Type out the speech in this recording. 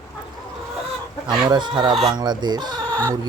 আমরা সারা বাংলাদেশ মুরগি।